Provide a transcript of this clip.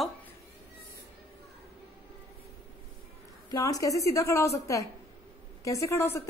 Plants कैसे सीधा खड़ा हो सकता है? कैसे खड़ा हो सकता है?